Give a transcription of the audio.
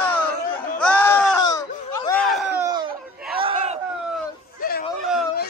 Oh! Oh! Oh! Shit, hold on.